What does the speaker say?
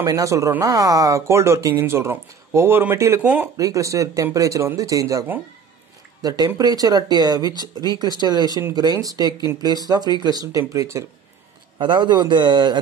நம்ம என்ன சொல்கிறோம்னா கோல்டு ஒர்க்கிங்னு சொல்கிறோம். ஒவ்வொரு மெட்டீரியலுக்கும் ரீகிறிஸ்டல் டெம்பரேச்சர் வந்து சேஞ்ச் ஆகும். The temperature at which recrystallization grains take in place of recrystal temperature. அதாவது வந்து.